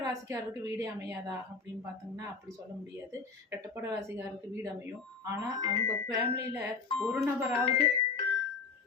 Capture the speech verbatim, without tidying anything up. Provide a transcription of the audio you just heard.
ராசிக்காரருக்கு வீடே அமையாதா அப்படின்னு பார்த்தோம்னா அப்படி சொல்ல முடியாது. ரெட்டப்படை ராசிக்காரருக்கு வீடு அமையும். ஆனால் அவங்க ஃபேமிலியில் ஒரு நபராவது.